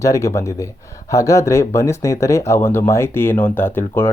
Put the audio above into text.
ಜಾರಿಗೆ ಬಂದಿದೆ. ಹಾಗಾದರೆ ಬನ್ನಿ ಸ್ನೇಹಿತರೆ, ಆ ಒಂದು ಮಾಹಿತಿ ಏನು ಅಂತ ತಿಳ್ಕೊಳ್ಳೋಣ.